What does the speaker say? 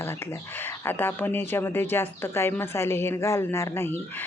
घातला. आता आपण याच्यामध्ये जास्त काही मसाले हे घालणार नाही.